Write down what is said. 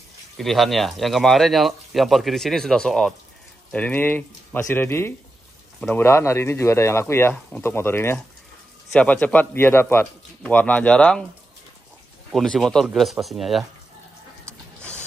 Pilihannya. Yang kemarin yang parkir di sini sudah sold out. Dan ini masih ready. Mudah-mudahan hari ini juga ada yang laku ya untuk motor ini ya. Siapa cepat dia dapat. Warna jarang, kondisi motor grass pastinya ya.